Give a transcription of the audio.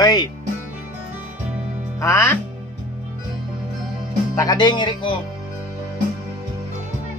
Hey. Ha? Takading iri ko.